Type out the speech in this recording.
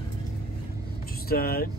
Just